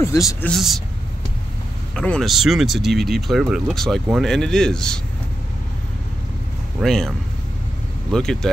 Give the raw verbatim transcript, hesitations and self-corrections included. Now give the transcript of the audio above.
If this is, I don't want to assume it's a D V D player, but it looks like one, and it is. RAM. Look at that.